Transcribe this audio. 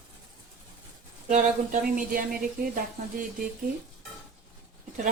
চুলার আগুনটা আমি মিডিয়ামে রেখে ঢাকনা দিয়ে ডেকে এটা।